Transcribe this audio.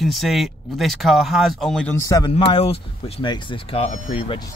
You can see this car has only done 7 miles, which makes this car a pre-registered.